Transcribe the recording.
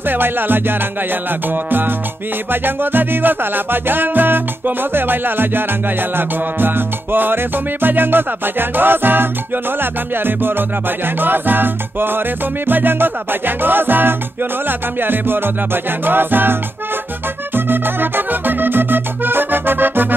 Se baila la yaranga allá en la costa. Mi pachangosa digo a la pachanga, cómo se baila la yaranga allá en la costa. Por eso mi pachangosa, pachangosa, yo no la cambiaré por otra pachangosa. Por eso mi pachangosa, pachangosa, yo no la cambiaré por otra pachangosa.